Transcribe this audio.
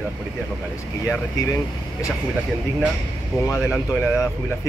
Las policías locales, que ya reciben esa jubilación digna con un adelanto en la edad de jubilación.